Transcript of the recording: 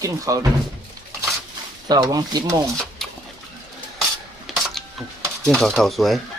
กินข้าว เช้าวัง10 โมง กินข้าวเช้าสวย